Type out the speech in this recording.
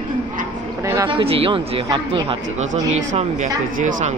これが9時48分発、のぞみ313。